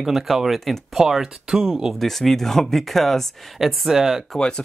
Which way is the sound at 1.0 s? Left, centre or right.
Centre.